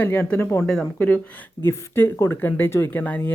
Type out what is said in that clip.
കല്യാണത്തിന് പോകണ്ടേ, നമുക്കൊരു ഗിഫ്റ്റ് കൊടുക്കണ്ടേ ചോദിക്കണം.